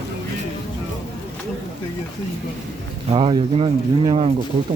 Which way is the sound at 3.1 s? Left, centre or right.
Right.